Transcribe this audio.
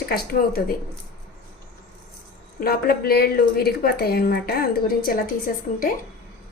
కష్టమవుతుంది, లోపల బ్లేడ్లు విరిగిపోతాయి అన్నమాట. అందు గురించి ఇలా తీసేసుకుంటే.